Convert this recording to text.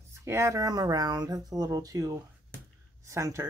Scatter them around. That's a little too centered.